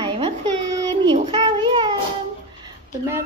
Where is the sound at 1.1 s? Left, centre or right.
Centre.